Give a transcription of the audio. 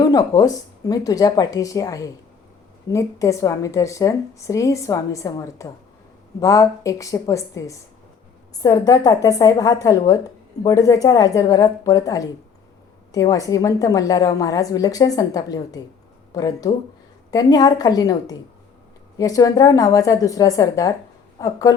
नकोस, मी तुझ्या पाठीशी आहे. नित्य स्वामी दर्शन. श्री स्वामी समर्थ. भाग 135. सरदार तात्यासाहेब हात हलवत बडोद्याच्या राजदरबारात परत आले तेव्हा श्रीमंत मल्हारराव महाराज विलक्षण संतापले होते. परंतु त्यांनी हार खाल्ली नव्हती. यशवंतराव नावाचा दुसरा सरदार अक्कल.